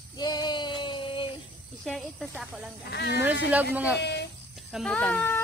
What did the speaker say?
Yay! I-share ito sa ako lang. Muna sila og mga rambutan.